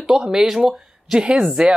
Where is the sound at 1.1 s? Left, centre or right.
Right.